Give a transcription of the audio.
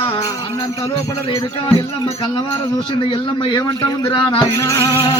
అన్నంత లోపల రేణుక ఎల్లమ్మ కళ్ళవార చూసింది. ఎల్లమ్మ ఏమంటా ఉందిరా నాయనా?